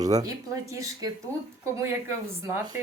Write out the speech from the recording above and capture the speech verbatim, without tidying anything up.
Да? І платіжки тут, кому яке взнати.